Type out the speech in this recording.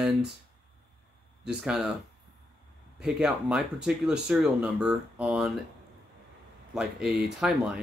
And just kind of pick out my particular serial number on like a timeline.